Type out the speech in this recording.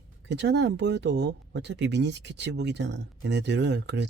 괜찮아, 안 보여도. 어차피 미니 스케치북이잖아. 얘네들을 그래도.